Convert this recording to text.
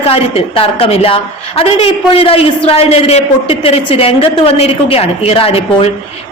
കാര്യത്തിൽ തർക്കമില്ല. അതിനിടെ ഇപ്പോഴിതാ ഇസ്രായേലിനെതിരെ പൊട്ടിത്തെറിച്ച് രംഗത്ത് വന്നിരിക്കുകയാണ് ഇറാൻ ഇപ്പോൾ.